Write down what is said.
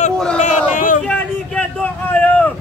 खुशहाली के दो आयाम।